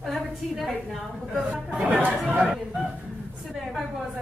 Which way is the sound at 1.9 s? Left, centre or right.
Right.